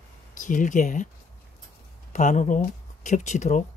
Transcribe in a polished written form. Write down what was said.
길게 반으로 겹치도록.